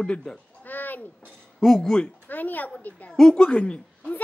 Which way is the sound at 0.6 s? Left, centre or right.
Left.